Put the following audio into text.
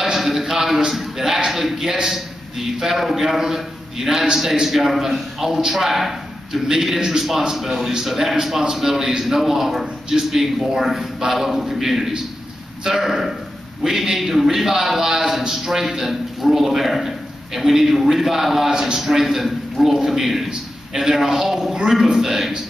Budget to the Congress that actually gets the federal government, the United States government, on track to meet its responsibilities so that responsibility is no longer just being borne by local communities. Third, we need to revitalize and strengthen rural America, and we need to revitalize and strengthen rural communities. And there are a whole group of things.